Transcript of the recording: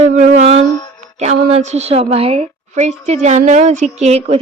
Everyone, কেমন আছো সবাই? ফার্স্টে জানাও যে কে কোথা।